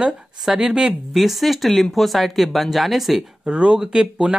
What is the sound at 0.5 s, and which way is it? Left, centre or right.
Speech, right.